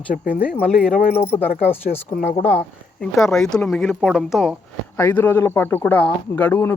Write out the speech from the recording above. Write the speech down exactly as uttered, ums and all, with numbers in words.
చెప్పింది. మళ్ళీ ఇరవై లోపు దరఖాస్తు చేసుకున్నా కూడా ఇంకా రైతులు మిగిలిపోవడంతో ఐదు రోజుల పాటు కూడా గడువును.